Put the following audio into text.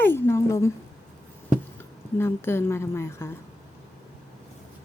น้องล้ม นำเกินมาทำไมคะ